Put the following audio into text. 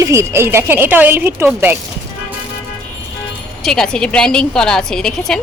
এলভির, এই দেখেন, এটাও এলভির টোট ব্যাগ, ঠিক আছে, যে ব্র্যান্ডিং করা আছে, দেখেছেন?